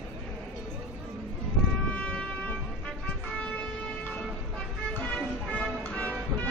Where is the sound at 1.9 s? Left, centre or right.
Centre.